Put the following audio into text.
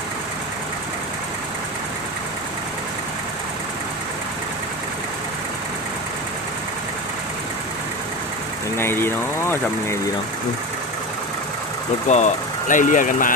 ยังไงดีเนาะทำยังไงดีเนาะ รถก็ไล่เลี่ยกันมา